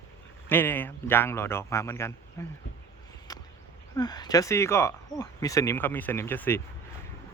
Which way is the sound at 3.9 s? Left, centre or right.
Centre.